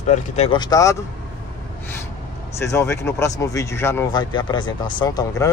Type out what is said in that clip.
Espero que tenha gostado. Vocês vão ver que no próximo vídeo já não vai ter apresentação tão grande.